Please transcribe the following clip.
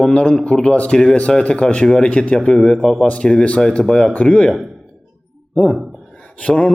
Onların kurduğu askeri vesayete karşı bir hareket yapıyor ve askeri vesayeti bayağı kırıyor ya. Değil mi? Sonra